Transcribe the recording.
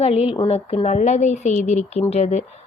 உனக்கு நல்லதை செய்திருக்கின்றது.